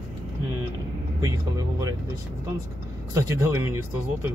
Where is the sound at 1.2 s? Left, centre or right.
Centre.